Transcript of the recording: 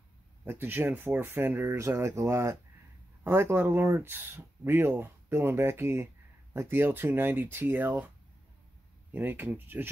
Like the Gen 4 Fenders, I like a lot. I like a lot of Lawrence Real, Bill and Becky, like the L290 TL. You know, you can